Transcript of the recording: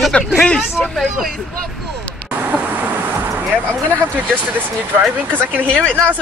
The peace. Yeah, I'm going to have to adjust to this new driving because I can hear it now. So.